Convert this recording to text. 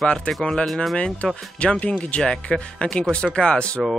Parte con l'allenamento jumping jack, anche in questo caso.